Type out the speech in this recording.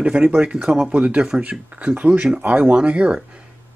If anybody can come up with a different conclusion, I want to hear it.